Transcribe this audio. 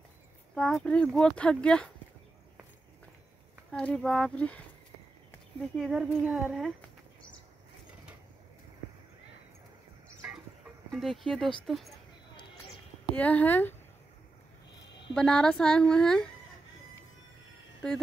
बाप रे गोड़ थक गया। अरे बाप रे, देखिए इधर भी घर है। देखिए दोस्तों, यह है बनारस आए हुए हैं। तो इधर।